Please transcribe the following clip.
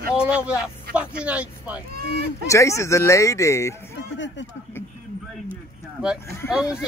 All over that fucking ape, mate. Jason's a lady. Right, who was